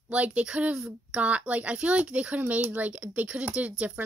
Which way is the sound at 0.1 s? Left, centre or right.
Right.